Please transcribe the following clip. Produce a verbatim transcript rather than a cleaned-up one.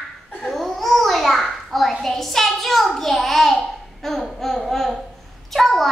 不啦，我等一下就给。嗯嗯嗯，这我。